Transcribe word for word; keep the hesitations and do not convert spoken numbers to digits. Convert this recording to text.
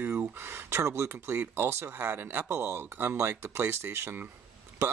Eternal Blue Complete also had an epilogue, unlike the PlayStation. But